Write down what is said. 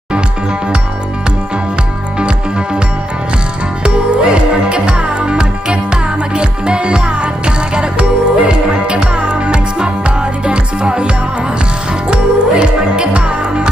Ooh, ma che va, ma che va, ma che bella. Can I get a ooh, ma che va, makes my body dance for ya. Ooh, ma che va.